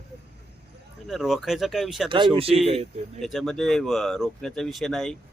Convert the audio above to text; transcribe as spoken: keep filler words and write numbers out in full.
नाही, रोखायचा काय विषय आता? काय विषय काय शेवटी येतोय नाही? त्याच्यामध्ये व- रोखण्याचा विषय नाही.